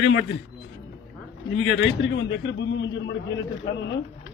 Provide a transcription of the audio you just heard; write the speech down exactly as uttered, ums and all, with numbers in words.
ಮಾಡ್ತೀನಿ ನಿಮಗೆ. ರೈತರಿಗೆ ಒಂದು ಎಕರೆ ಭೂಮಿ ಮಂಜೂರು ಮಾಡಕ್ಕೆ ಏನೈತೆ ಕಾನೂನು?